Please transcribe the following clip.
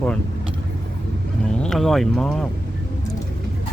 คน อร่อยมาก